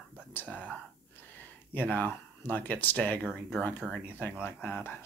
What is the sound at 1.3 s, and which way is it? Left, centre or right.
Speech, left.